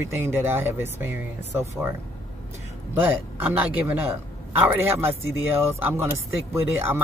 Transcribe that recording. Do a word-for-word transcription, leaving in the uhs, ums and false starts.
Everything that I have experienced so far. But I'm not giving up. I already have my C D Ls. I'm gonna stick with it. I'm